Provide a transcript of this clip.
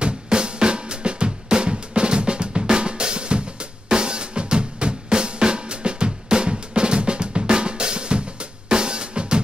(no speech)